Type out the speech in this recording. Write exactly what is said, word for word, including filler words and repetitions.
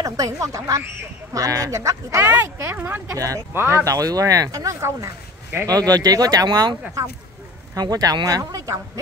Đồng tiền cũng quan trọng anh. Mà dạ. Anh em dành đất thì tội. Ê, kẻ không nói cái. Dạ. Thấy tội quá ha. Em nói một câu nè. Ờ, rồi chị có chồng không? Không. Không có chồng hả? Không lấy chồng.